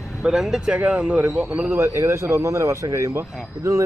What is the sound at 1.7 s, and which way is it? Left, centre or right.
Speech, right.